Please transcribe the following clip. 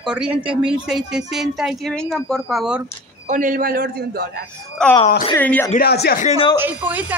Corrientes 1660 y que vengan por favor con el valor de $1. Ah, genial. Gracias, Geno. El poeta.